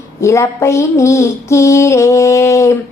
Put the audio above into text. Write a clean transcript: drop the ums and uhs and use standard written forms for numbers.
இழப்பை நீக்கீரே.